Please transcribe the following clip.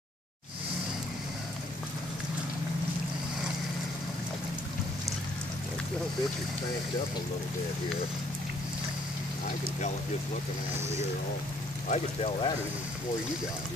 That son of a bitch is spanked up a little bit here. I can tell it just looking at her here. Oh, I could tell that even before you got here.